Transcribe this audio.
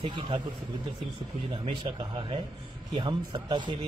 कि ठाकुर सुखविंदर सिंह सुक्खू जी ने हमेशा कहा है कि हम सत्ता के लिए।